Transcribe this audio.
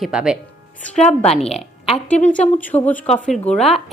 পাবে। স্ক্রাব বানিয়ে 1 টেবিল চামচ সবুজ কফির গুঁড়া,